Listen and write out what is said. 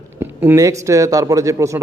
Next তারপরে যে প্রশ্নটা।